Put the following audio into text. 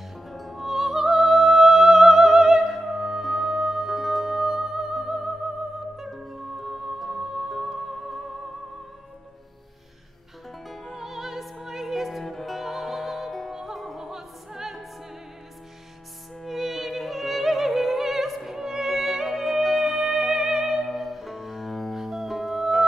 Like a brine, pass by his troubled senses, sing his pain.